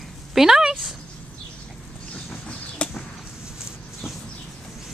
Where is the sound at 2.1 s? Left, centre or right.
Left.